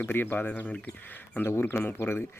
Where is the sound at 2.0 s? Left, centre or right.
Left.